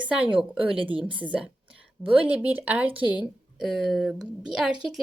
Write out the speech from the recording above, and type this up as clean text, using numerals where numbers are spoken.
Yok, öyle diyeyim size. Böyle bir erkeğin bir erkekle